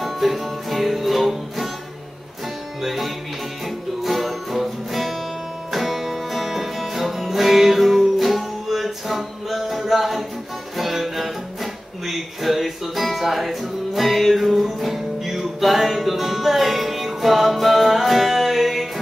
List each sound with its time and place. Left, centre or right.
0.0 s music: centre
2.8 s music: centre
8.6 s a sound: centre
10.8 s music: centre